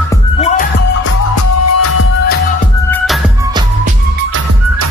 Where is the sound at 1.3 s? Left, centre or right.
Left.